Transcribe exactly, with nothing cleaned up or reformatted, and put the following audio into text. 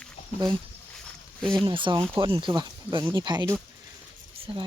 เบิ่ง คือเห็นว่าสองคนคือว่าเบิ่งมีไผดู สบาย.